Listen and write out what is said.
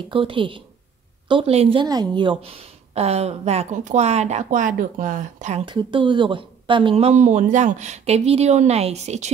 Cơ thể tốt lên rất là nhiều. Và cũng đã qua được tháng thứ tư rồi. Và mình mong muốn rằng cái video này sẽ